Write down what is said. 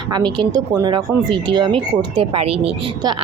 আমি কিন্তু কোনো রকম ভিডিও আমি করতে পারিনি। তো।